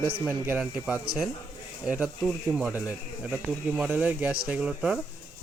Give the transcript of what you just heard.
Replacement guarantee পাচ্ছেন। এটা তুর্কি মডেলের গ্যাস রেগুলেটর।